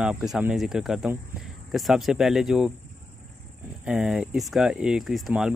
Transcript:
आपके सामने ज़िक्र करता हूँ कि सबसे पहले जो इसका एक इस्तेमाल।